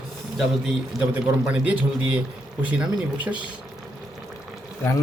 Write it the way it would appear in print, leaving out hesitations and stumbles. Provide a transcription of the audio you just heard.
যাবতীয় গরম পানি দিয়ে ঝোল দিয়ে কষিয়ে নামিয়ে নিব, শেষ। রান্না।